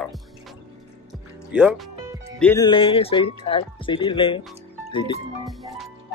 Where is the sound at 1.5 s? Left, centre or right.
Centre.